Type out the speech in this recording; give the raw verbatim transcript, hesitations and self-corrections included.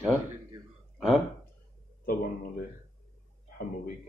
ها؟ ها؟ طبعا، امال إيه؟ حمو بيكا.